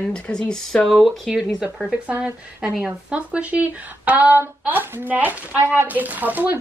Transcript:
Because he's so cute. He's the perfect size and he has so squishy. Up next, I have a couple of